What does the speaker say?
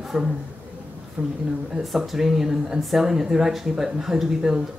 From you know, subterranean and selling it. They're actually about how do we build